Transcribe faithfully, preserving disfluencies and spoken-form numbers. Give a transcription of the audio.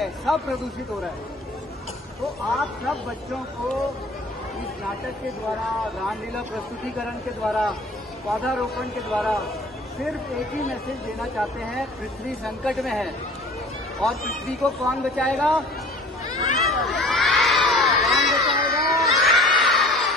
सब प्रदूषित हो रहा है। तो आप सब बच्चों को इस नाटक के द्वारा, रामलीला प्रस्तुतिकरण के द्वारा, पौधारोपण के द्वारा सिर्फ एक ही मैसेज देना चाहते हैं, पृथ्वी संकट में है और पृथ्वी को कौन बचाएगा? कौन बचाएगा?